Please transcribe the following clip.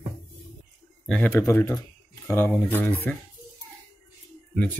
यह है paper heater, ख़राब होने की वजह से नीचे।